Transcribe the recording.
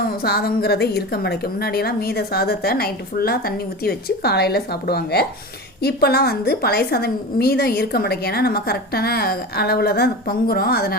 சாதங்கிறதே இருக்க மாட்டேங்குது. முன்னாடியெல்லாம் மீத சாதத்தை நைட்டு ஃபுல்லாக தண்ணி ஊற்றி வச்சு காலையில் சாப்பிடுவாங்க. இப்போல்லாம் வந்து பழைய சாதம் மீதம் இருக்க மாட்டேங்குது. ஏன்னா நம்ம கரெக்டான அளவில் தான் பங்குறோம். அதனால்.